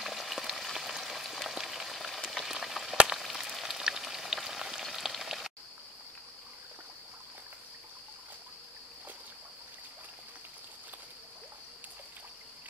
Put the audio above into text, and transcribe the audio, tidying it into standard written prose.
(no speech)